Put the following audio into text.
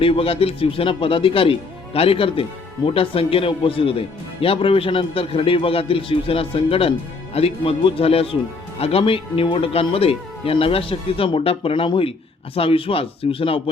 विभागातील शिवसेना पदाधिकारी, कार्यकर्ते मोठ्या संख्येने उपस्थित होते. या प्रवेशानंतर खर्डी विभागातील शिवसेना संघटन अधिक मजबूत झाले असून आगामी निवडणुकांमध्ये या नव्या शक्तीचा मोठा परिणाम होईल, असा विश्वास शिवसेना उप.